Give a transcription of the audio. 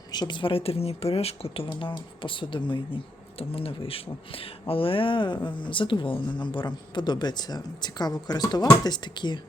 Щоб зварити в ній пюрешку, то вона в посудомийній, тому не вийшло. Але задоволена набором. Подобається. Цікаво користуватись, такі.